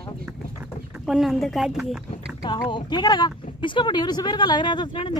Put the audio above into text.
कौन अंदर काट दिए। आहो, क्या करेगा? इसको बड़ी और सवेर का लग रहा है तो रहने दे।